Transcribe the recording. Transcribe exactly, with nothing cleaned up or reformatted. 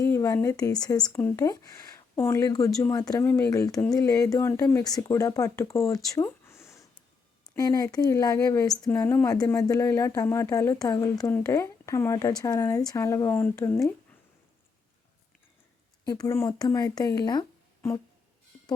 ఇవన్నీ తీసేసుకుంటే ఓన్లీ గుజ్జు మాత్రమే మిగులుతుంది. లేదు అంటే మిక్సీ కూడా పట్టుకోవచ్చు. నేనైతే ఇలాగే వేస్తున్నాను. మధ్య మధ్యలో ఇలా టమాటాలు తగులుతుంటే టమాటా చారు అనేది చాలా బాగుంటుంది. ఇప్పుడు మొత్తం అయితే ఇలా.